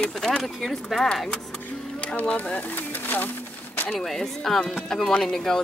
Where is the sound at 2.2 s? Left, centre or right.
Left.